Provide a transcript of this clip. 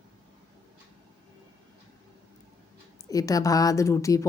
এটা ভাত, রুটি।